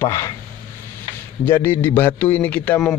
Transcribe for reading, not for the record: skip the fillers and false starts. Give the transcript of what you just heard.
Jadi di batu ini kita.